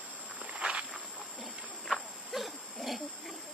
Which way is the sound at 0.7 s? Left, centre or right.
Centre.